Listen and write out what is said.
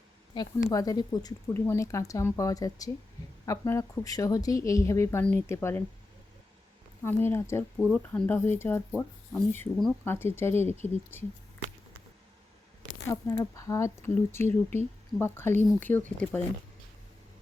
এখন বাজারে প্রচুর পরিমাণে কাঁচা আম পাওয়া যাচ্ছে, আপনারা খুব সহজেই এইভাবে বানিয়ে নিতে পারেন। আমের আচার পুরো ঠান্ডা হয়ে যাওয়ার পর আমি শুকনো কাঁচের জারে রেখে দিচ্ছি। আপনারা ভাত, লুচি, রুটি বা খালি মুখেও খেতে পারেন।